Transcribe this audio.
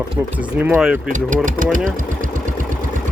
Хлопці, знімаю підгортування.